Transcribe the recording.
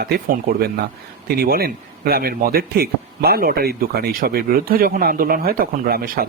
রাতে ফোন করবেন না। তিনি বলেন, গ্রামের মদের ঠিক বা লটারির দোকান এইসবের বিরুদ্ধে যখন আন্দোলন হয় তখন গ্রামের সাধারণ